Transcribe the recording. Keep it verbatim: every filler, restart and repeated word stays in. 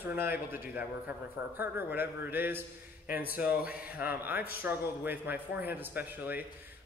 We're not able to do that. We're covering for our partner, whatever it is. And so um, I've struggled with my forehand especially.